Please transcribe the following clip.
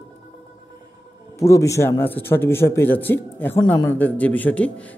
পুরো বিষয় আমরা আজকে 6টি বিষয় পেয়ে যাচ্ছি। এখন আমাদের যে বিষয়টি,